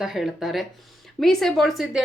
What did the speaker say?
ಹೇಳ್ತಾರೆ. ಮೀಸೆ ಬೋಳ್ಸಿದ್ದು.